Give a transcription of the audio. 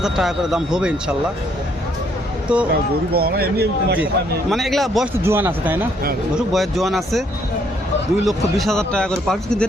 টাকা করে দাম হবে ইনশাল্লাহ। তো জি, মানে এগুলা বয়স তো জোয়ান আছে, তাই না? দর্শক, বয়স জোয়ান আছে, 2,20,000 টাকা করে পার পিস, কিন্তু।